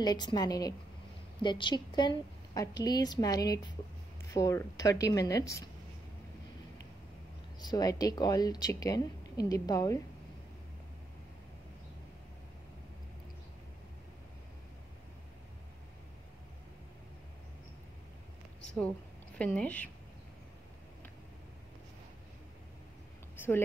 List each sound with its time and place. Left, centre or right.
0.0 s a woman's voice: centre
7.6 s a woman's voice: centre
19.3 s speech: centre